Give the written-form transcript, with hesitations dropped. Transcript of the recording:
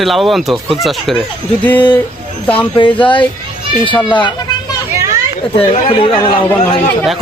লাভবান তো ফুল চাষ করে? যদি দাম পেয়ে যায় ইনশাল্লাহ, এতে ফুলে আমরা লাভবান হয় ইনশাল্লাহ।